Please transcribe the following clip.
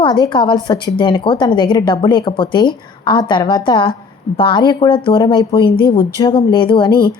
అదే కావాల్సి వచ్చింది అనుకో, తన దగ్గర డబ్బు లేకపోతే. ఆ తర్వాత భార్య కూడా దూరం అయిపోయింది, ఉద్యోగం లేదు అని.